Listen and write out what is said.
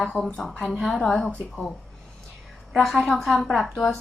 คม 2566 ราคาทองคำปรับตัว